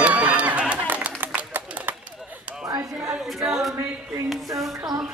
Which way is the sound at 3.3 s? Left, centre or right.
Centre.